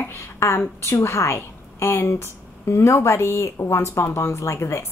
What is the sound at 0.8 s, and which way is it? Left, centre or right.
A woman's voice, left.